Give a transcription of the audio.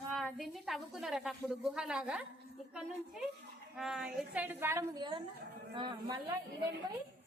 దీన్ని తవ్వుకున్నారట అప్పుడు గుహలాగా. ఇక్కడ నుంచి ఇటు సైడ్ ద్వారం ఉంది కదన్నా, మళ్ళా ఇదేం పోయి.